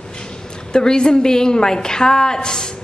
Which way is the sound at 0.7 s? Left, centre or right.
Left.